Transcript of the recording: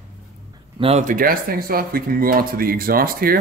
Now that the gas tank's off, we can move on to the exhaust here.